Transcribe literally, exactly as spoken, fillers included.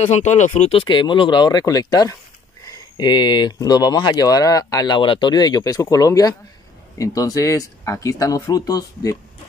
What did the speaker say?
Estos son todos los frutos que hemos logrado recolectar. Eh, los vamos a llevar a, al laboratorio de Yopesco Colombia. Entonces aquí están los frutos de